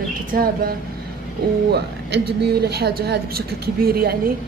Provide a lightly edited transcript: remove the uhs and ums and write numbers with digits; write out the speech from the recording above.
الكتابة، وعندي ميول الحاجة هذه بشكل كبير يعني.